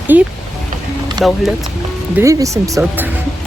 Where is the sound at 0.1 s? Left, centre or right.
Centre.